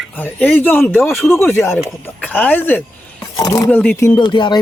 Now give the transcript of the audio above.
আর এই যখন দেওয়া শুরু করছি, আরে খোদা খায় যে দুই বালতি, তিন বালতি, আড়াই।